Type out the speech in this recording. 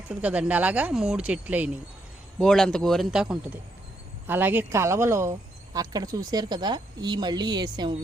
వస్తుంది కదండి, అలాగా 3 చెట్లు అయినాయి. బోళంత గోరింతాకు ఉంటుంది. అలాగే కలవలో అక్కడ చూసారు కదా, ఈ మళ్ళీ వేసాము.